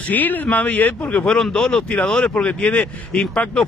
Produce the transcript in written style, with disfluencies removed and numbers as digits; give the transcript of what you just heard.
Fusiles, mami, porque fueron dos los tiradores, porque tiene impacto.